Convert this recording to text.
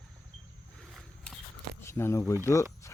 시나노골드.